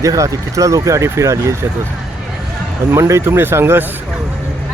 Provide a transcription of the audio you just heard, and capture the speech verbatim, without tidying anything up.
देखा ते कितला लोक आडी फिराली शेतस. आणि मंडळी, तुमले सांगस.